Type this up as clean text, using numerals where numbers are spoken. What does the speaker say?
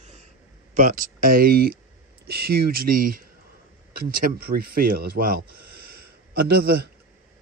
But a hugely contemporary feel as well. Another